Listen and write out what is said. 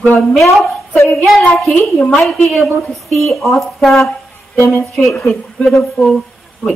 Grown male. So if you're lucky, you might be able to see Oscar demonstrate his beautiful.